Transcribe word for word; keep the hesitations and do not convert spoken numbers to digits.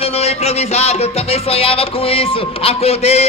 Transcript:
No improvisado, eu também sonhava com isso. Acordei.